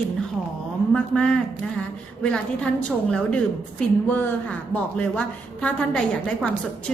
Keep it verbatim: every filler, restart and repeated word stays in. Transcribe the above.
ลิ่นหอมมากๆนะคะ เวลาที่ท่านชงแล้วดื่มฟินเวอร์ค่ะ บอกเลยว่าถ้าท่านใดอยากได้ความสดชื่น